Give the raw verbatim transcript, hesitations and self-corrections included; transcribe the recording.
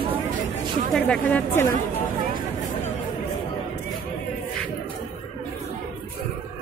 ঠিকঠাক দেখা যাচ্ছে না।